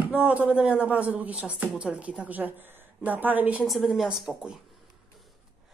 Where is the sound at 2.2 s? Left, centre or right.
Right.